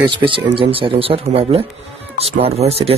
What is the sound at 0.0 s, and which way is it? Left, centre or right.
Speech, centre.